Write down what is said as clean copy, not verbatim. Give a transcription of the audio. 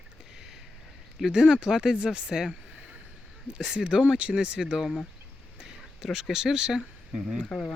Людина платить за все. Свідомо чи несвідомо. Трошки ширше, Михайло.